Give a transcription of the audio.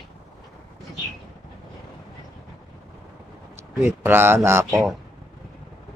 มีดพร้านาป้อ